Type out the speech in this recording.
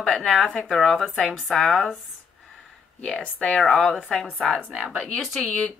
But now I think they're all the same size. Yes, they are all the same size now. But used to you